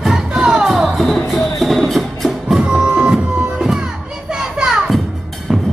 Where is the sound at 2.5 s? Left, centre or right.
Right.